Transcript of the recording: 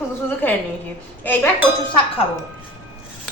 শুধু শুধু খেয়ে নিয়েছি। এইবার কচুর শাক খাবো।